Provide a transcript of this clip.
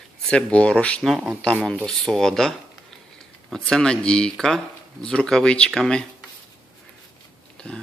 Це борошно, он там он до сода. Оце Надійка з рукавичками.